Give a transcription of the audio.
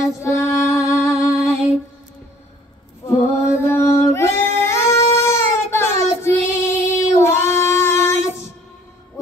Flight for the ramparts we watched.